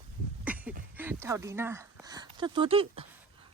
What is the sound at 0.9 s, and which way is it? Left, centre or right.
Speech, centre.